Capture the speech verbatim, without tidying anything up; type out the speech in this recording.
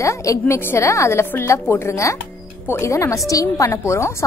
Egg மிக்சரை அதில் ஃபுல்லாக போட்டுருங்க. இதை நம்ம ஸ்டீம் பண்ண போகிறோம். ஸோ.